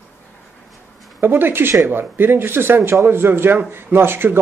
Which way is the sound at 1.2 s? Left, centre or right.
Right.